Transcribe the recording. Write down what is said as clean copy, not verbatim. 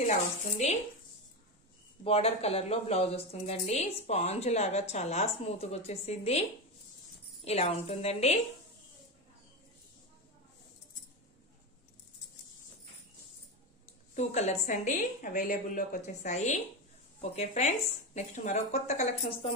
ఇలా వస్తుంది. Border colour లో బ్లౌజ్ వస్తుందండి. స్పాంజ్ లాగా చాలా స్మూత్ గా వచ్చేసింది. ఇలా ఉంటుందండి. 2 కలర్స్ అండి అవైలబుల్లోకి వచ్చేసాయి. Okay friends, next మరో కొత్త కలెక్షన్స్ తో.